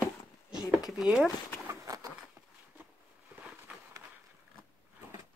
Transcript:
جيب كبير.